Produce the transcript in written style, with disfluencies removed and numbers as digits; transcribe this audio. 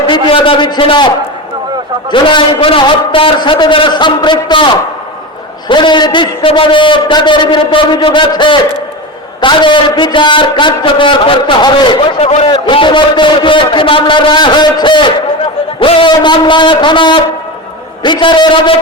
দ্বিতীয় দাবি ছিল, জুলাই গণহত্যার সাথে যারা সম্পৃক্ত, সুনির্দিষ্টভাবে তাদের বিরুদ্ধে অভিযোগ আছে, তাদের বিচার কার্যকর করতে হবে। ইতিমধ্যে দু একটি মামলা রায় হয়েছে, বহু মামলা এখনো বিচারের।